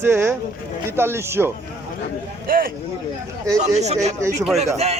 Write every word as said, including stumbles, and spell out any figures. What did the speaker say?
তেতাল্লিশশো। এই এই এই- এই সুপারিটা।